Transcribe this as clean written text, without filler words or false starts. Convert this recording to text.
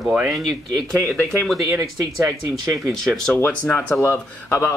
And they came with the NXT Tag Team Championship, so what's not to love about